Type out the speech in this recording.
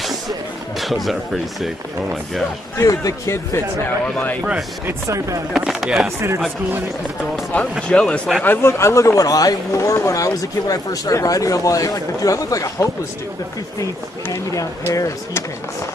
Those are pretty sick. Oh my gosh. Dude, the kid fits now are like... Right. It's so bad. Yeah. I just sent her to school in it because it's awesome. I'm jealous. Like I look at what I wore when I was a kid when I first started riding. I'm like, dude, I look like a homeless dude. The 15th hand-me-down pair of ski pants.